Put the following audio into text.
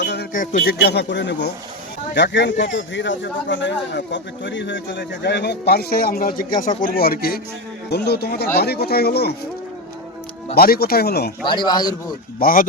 দাদাদেরকে একটু জিজ্ঞাসা করে নেব। দেখেন কত ভিড় আছে দোকানে, কফি তৈরি হয়ে চলেছে। যাই হোক, পার্সে আমরা জিজ্ঞাসা করব আর কি। বন্ধু, তোমাদের বাড়ি কোথায় হলো? বাড়ি কোথায় হলো? বাড়ি বাহাদুরপুর। বাহাদুর।